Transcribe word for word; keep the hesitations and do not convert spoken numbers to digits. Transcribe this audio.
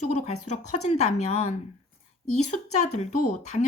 쪽으로 갈수록 커진다면 이 숫자들도 당연히.